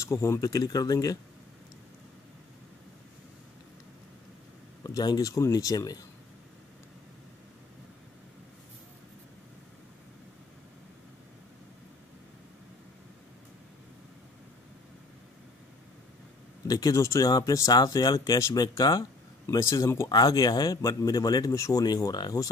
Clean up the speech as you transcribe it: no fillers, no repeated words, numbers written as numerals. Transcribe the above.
इसको होम पे क्लिक कर देंगे और जाएंगे इसको नीचे में। देखिए दोस्तों, यहाँ पे 7 रियाल कैशबैक का मैसेज हमको आ गया है, बट मेरे वॉलेट में शो नहीं हो रहा है। हो।